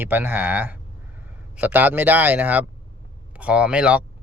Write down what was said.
มีปัญหา สตาร์ทไม่ได้นะครับ คอไม่ล็อก